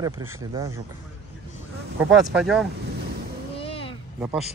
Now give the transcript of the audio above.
Пришли, да, жук? Купаться пойдем? Нет. Да пошли.